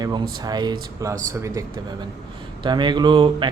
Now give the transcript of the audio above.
এবং size plus ছবি দেখতে পাবেন। তো আমি এগুলো।